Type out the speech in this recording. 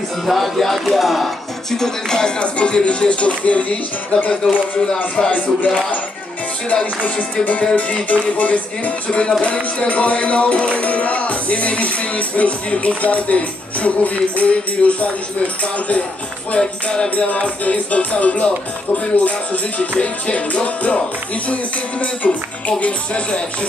Tak jak ja. Czy to ten hajs nas podzieli, ciężko stwierdzić. Na pewno łączył nas hajsu brak. Sprzedaliśmy wszystkie butelki i to nie powie z kim, żeby napełnić tę kolejną. Kolejny raz. Nie mieliśmy nic prócz kilku zdartych ciuchów i płyt i ruszaliśmy w party. Twoja gitara grała, z nią jest cały blok. To było nasze życie dzień w dzień, rok w rok. Nie czuję sentymentów, powiem szczerze.